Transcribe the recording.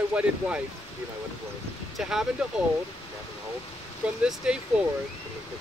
Wedded wife. Be my wedded wife. To have and to hold. To have and to hold. From this day forward. From this day